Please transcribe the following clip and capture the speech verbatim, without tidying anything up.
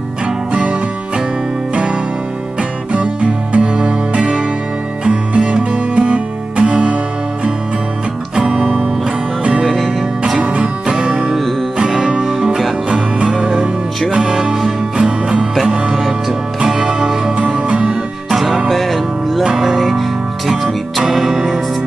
I'm on my way to a better life. Got my heart on drive, got my backpack to pack. Then I stop at light. It takes me twenty minutes to